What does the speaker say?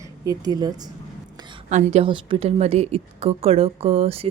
येतीलच. आणि त्या हॉस्पिटलमध्ये इतकं कडक.